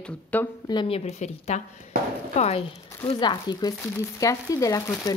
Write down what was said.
Tutto, la mia preferita. Poi usati questi dischetti della Cotton.